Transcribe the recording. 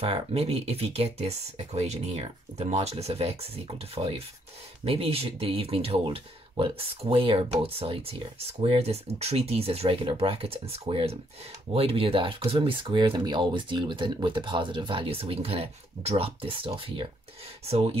Maybe if you get this equation here, the modulus of x is equal to 5, maybe you've been told, well, square both sides here. Square this, treat these as regular brackets and square them. Why do we do that? Because when we square them, we always deal with the positive value, so we can kind of drop this stuff here. So you